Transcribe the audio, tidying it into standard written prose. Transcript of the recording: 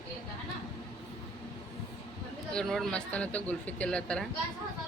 ಇವ್ರು ನೋಡಿ ಮಸ್ತ್ ಅನ್ನತ್ತ ಗುಲ್ಫಿ ತಿಲ್ಲತ್ತಾರ.